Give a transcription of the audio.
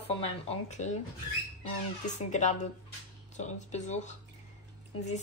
Von meinem Onkel. Und die sind gerade zu uns Besuch. Und sie